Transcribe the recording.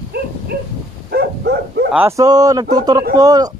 Aso, nagtuturok po.